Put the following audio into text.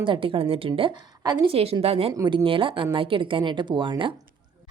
തട്ടിക്കളഞ്ഞിട്ടുണ്ട്. അതിനുശേഷം ഞാൻ മുരിങ്ങയില നന്നാക്കി എടുക്കാനായിട്ട് പോവാണ്.